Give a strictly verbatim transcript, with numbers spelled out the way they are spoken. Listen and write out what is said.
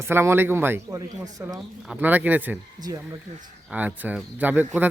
আসসালামু আলাইকুম ভাই। ওয়ালাইকুম আসসালাম। আপনারা কিনেছেন? জি, আমরা কিনেছি। আচ্ছা, যাবে কোথা?